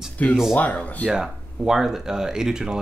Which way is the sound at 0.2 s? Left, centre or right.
Left.